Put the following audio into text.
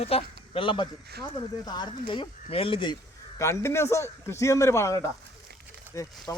വെള്ളം പറ്റും. ആ സമയത്ത് താഴത്തും ചെയ്യും മേളിലും ചെയ്യും. കണ്ടിന്യൂസ് കൃഷി ചെയ്യുന്നൊരു പാടാണ് കേട്ടാ.